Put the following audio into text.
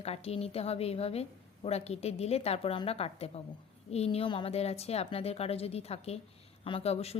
কাটিয়ে নিতে হবে এভাবে, ওরা কেটে দিলে তারপর আমরা কাটতে পাবো। এই নিয়ম আমাদের আছে, আপনাদের কারো যদি থাকে আমাকে অবশ্যই।